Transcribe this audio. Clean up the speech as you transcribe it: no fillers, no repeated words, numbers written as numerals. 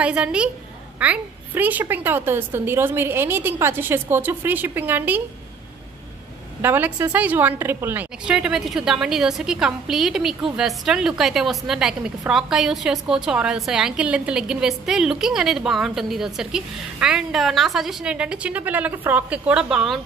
Size అండి. And free shipping తో వస్తుంది. ఈరోజు మీరు ఎనీథింగ్ పర్చేస్ చేసుకోవచ్చు, ఫ్రీ షిప్పింగ్ అండి. XXL size 1999. Next item అయితే చూద్దామండి. ఇది వచ్చరికి కంప్లీట్ మీకు వెస్ట్రన్ లుక్ అయితే వస్తుందండి. లైక్ మీకు ఫ్రాక్ గా యూస్ చేసుకోవచ్చు, or else ankle length legging వేస్తే లుకింగ్ అనేది బాగుంటుంది ఇది వచ్చరికి. అండ్ నా సజెషన్ ఏంటంటే చిన్న పిల్లలకి ఫ్రాక్ కూడా బాగుంటుంది.